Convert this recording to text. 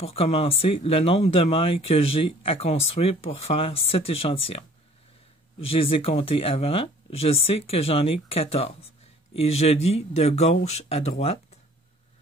pour commencer le nombre de mailles que j'ai à construire pour faire cet échantillon. Je les ai comptés avant, je sais que j'en ai 14. Et je lis de gauche à droite.